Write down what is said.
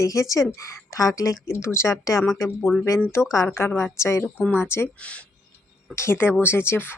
দেখেছেন? থাকলে দু চারটে আমাকে বলবেন তো, কার কার বাচ্চা এরকম আছে খেতে বসেছে।